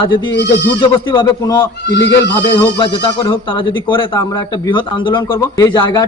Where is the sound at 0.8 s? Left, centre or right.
Centre.